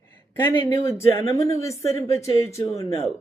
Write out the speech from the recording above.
కానీ నువ్వు జనమును విస్తరింప చేయుచూ ఉన్నావు.